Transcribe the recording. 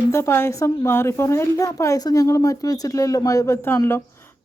എന്താ പായസം മാറിപ്പോൾ? എല്ലാ പായസം ഞങ്ങൾ മാറ്റി വെച്ചിട്ടില്ലല്ലോ, വെച്ചാണല്ലോ.